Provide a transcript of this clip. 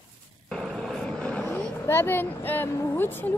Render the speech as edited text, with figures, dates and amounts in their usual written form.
We hebben goed genoeg.